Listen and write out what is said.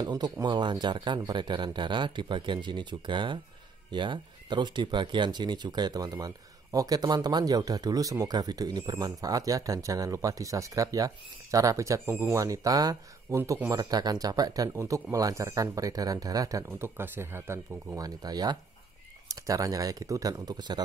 Untuk melancarkan peredaran darah di bagian sini juga ya, terus di bagian sini juga ya teman-teman. Oke teman-teman, ya udah dulu, semoga video ini bermanfaat ya, dan jangan lupa di subscribe ya. Cara pijat punggung wanita untuk meredakan capek dan untuk melancarkan peredaran darah dan untuk kesehatan punggung wanita ya. Caranya kayak gitu, dan untuk kesehatan.